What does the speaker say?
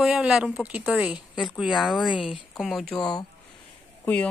Voy a hablar un poquito de el cuidado de cómo yo cuido.